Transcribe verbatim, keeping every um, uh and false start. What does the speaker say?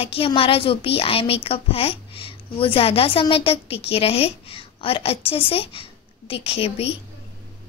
ताकि हमारा जो भी आई मेकअप है वो ज़्यादा समय तक टिके रहे और अच्छे से दिखे भी।